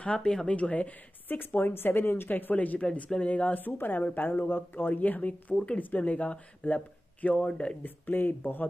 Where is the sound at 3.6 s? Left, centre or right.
Left.